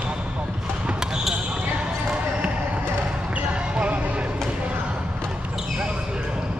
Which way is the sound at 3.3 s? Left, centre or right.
Right.